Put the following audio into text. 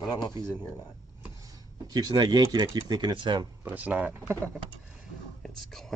I don't know if he's in here or not. Keeps in that Yankee, and I keep thinking it's him, but it's not. It's Clint.